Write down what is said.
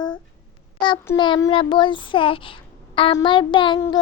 সব ম্যামরা বলছে আমার ব্যাঙ্গ।